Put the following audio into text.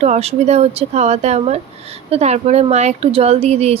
অসুবিধা হচ্ছে খাওয়াতে আমার। তো তারপরে মা একটু জল দিয়ে দিয়েছে।